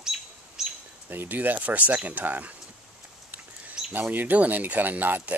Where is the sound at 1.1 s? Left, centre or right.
Right.